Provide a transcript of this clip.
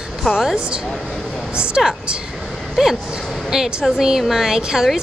Paused, stopped, bam. And it tells me my calories.